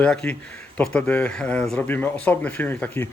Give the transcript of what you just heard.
Stojaki, to wtedy zrobimy osobny filmik taki.